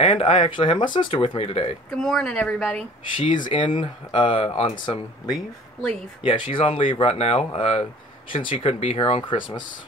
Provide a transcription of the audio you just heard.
And I actually have my sister with me today. Good morning, everybody. She's in on some leave? Leave. Yeah, she's on leave right now, since she couldn't be here on Christmas.